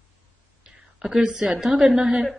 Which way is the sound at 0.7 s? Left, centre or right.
Centre.